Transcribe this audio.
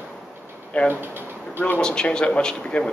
And it really wasn't changed that much to begin with.